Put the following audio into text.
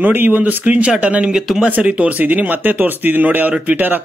ನೋಡಿ, ಈ ಒಂದು ಸ್ಕ್ರೀನ್ ಶಾಟ್ ಅನ್ನ ನಿಮ್ಗೆ ತುಂಬಾ ಸರಿ ತೋರಿಸಿದೀನಿ, ಮತ್ತೆ ತೋರಿಸ್ತಿದೀನಿ ನೋಡಿ. ಅವರ ಟ್ವಿಟರ್.